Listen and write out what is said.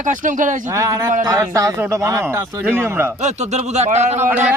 Custom খেলা হয়েছে। আর একটা আছে, ওটা বানা খেলি আমরা। তোদের বুধ একটা।